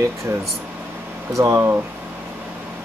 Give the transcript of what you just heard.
Because it's all.